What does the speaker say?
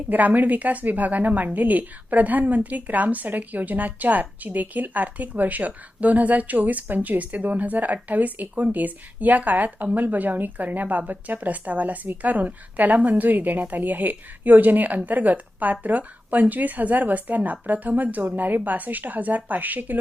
ग्रामीण विकास विभागानं मांडलेली प्रधानमंत्री ग्राम सडक योजना 4 ची देखील आर्थिक वर्ष 2024-25 ते 2028-29 या काळात अंमलबजावणी करण्याबाबतच्या प्रस्तावाला स्वीकारून त्याला मंजुरी देण्यात आली आहे. योजनेअंतर्गत पात्र 25,000 वस्त्यांना प्रथमच जोडणारे 62,500 किलो.